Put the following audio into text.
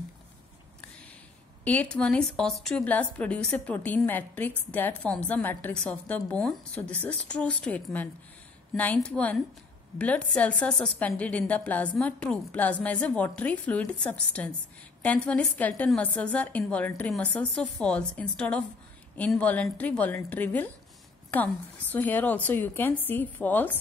Eighth one is osteoblast produce a protein matrix that forms the matrix of the bone. So this is true statement. Ninth one, blood cells are suspended in the plasma. True. Plasma is a watery fluid substance. 10th one is skeletal muscles are involuntary muscles. So false. Instead of involuntary, voluntary will come. So here also you can see false.